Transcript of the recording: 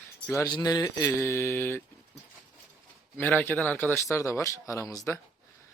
Güvercinleri merak eden arkadaşlar da var aramızda.